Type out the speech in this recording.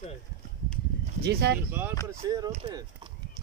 जी sir. दरबार पर शेर होते हैं।